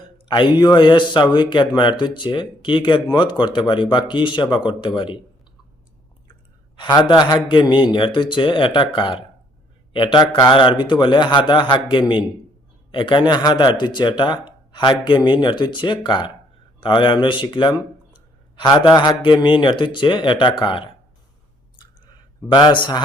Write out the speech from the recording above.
আইও S সাউই কেদমা অর্থ হচ্ছে কি কেদমত করতে পারি বা কি সেবা করতে পারি। হাদা হাগ্গে মিন অর্থ হচ্ছে এটা কার। এটা কার আরবিতে বলে হাদা হাগ্গে মিন। এখানে হাদা অর্থ হচ্ছে এটা, হাগ্গে মিন অর্থ হচ্ছে কার। তাহলে আমরা শিখলাম হাদা হাগ্গে মিন অর্থ হচ্ছে এটা কার। বাস।